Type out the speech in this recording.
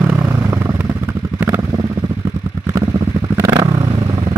(no speech)